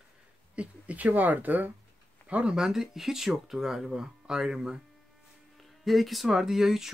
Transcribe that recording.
İki vardı. Pardon, bende hiç yoktu galiba Iron Man. Ya ikisi vardı ya hiç.